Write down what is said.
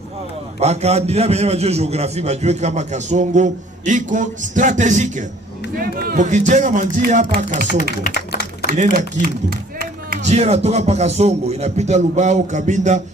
Bakandida benye bajue géographie bajue kama Kasongo iko stratégique. Mukijenga manjia hapa Kasongo inaenda Kindu, njia inatoka pa Kasongo inapita Lubao, Kabinda.